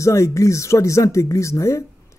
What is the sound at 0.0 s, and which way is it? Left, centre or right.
Speech, left.